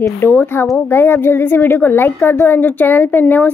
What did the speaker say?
Door था वो। Guys आप जल्दी से वीडियो को लाइक कर दो एंड जो चैनल पे नए हो।